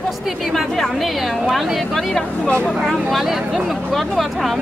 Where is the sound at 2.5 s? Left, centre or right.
Left.